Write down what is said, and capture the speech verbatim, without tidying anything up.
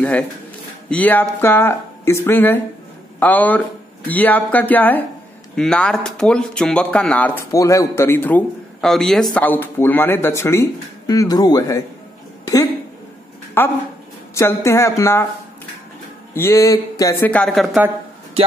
है, ये आपका स्प्रिंग है और ये आपका क्या है, नॉर्थ पोल, चुंबक का नॉर्थ पोल है, उत्तरी ध्रुव, और ये साउथ पोल माने दक्षिणी ध्रुव है। ठीक, अब चलते हैं अपना ये कैसे कार्य करता, क्या।